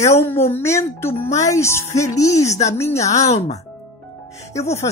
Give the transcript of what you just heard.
É o momento mais feliz da minha alma. Eu vou fazer.